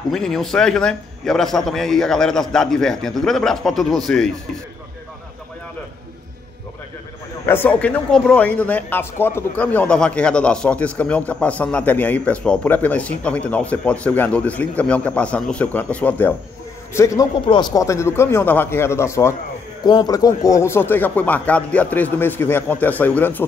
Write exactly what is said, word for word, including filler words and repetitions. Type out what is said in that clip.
O menininho Sérgio, né? E abraçar também aí a galera da cidade de Vertente. Um grande abraço para todos vocês. Pessoal, quem não comprou ainda, né, as cotas do caminhão da Vaquejada da Sorte, esse caminhão que tá passando na telinha aí, pessoal, por apenas cinco reais e noventa e nove centavos você pode ser o ganhador desse lindo caminhão que tá passando no seu canto da sua tela. Você que não comprou as cotas ainda do caminhão da Vaquejada da Sorte, compra, concorra, o sorteio já foi marcado, dia treze do mês que vem acontece aí o grande sorteio.